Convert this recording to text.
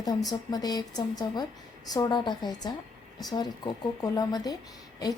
थम्सअपमध्ये एक चमचाभर सोडा टाकायचा, सॉरी, कोको कोलामध्ये एक.